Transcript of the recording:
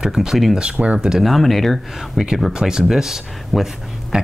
After completing the square of the denominator, we could replace this with